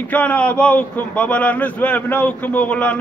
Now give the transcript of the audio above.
Kâne abaukum, babalarınız ve ebnaukum, oğullarınız.